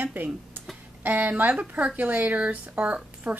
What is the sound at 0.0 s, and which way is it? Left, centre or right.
A woman's voice, right.